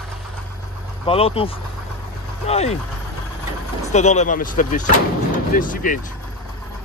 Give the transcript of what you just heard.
Balotów. No i w stodole mamy 40, 45.